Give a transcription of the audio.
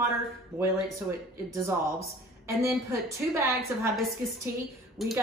Water, boil it so it dissolves, and then put 2 bags of hibiscus tea. We got